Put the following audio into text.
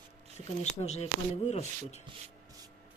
Це, звісно, вже як вони виростуть.